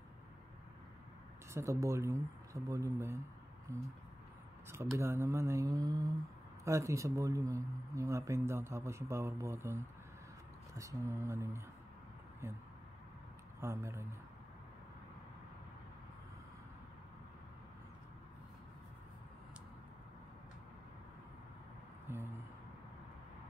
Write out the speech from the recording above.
Tapos ito volume. Sa volume ba yan? Sa kabila naman ay yung ito yung sa volume ay yung up and down, tapos yung power button, tapos yung ano niya. Yan. Camera niya. Yan.